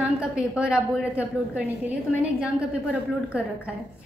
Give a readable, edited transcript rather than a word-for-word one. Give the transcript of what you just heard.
Exam का paper आप बोल रहे थे अपलोड करने के लिए, तो मैंने एग्ज़ाम का पेपर अपलोड कर रखा है।